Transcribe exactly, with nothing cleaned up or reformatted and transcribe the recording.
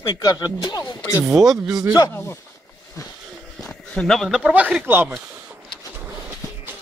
Каже, да, блин. Вот, без Всё. На, на правах рекламы.